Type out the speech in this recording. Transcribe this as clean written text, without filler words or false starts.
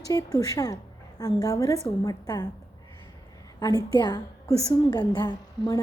तुषार अंगावरच उमटतात आणि त्या कुसुमगंधात.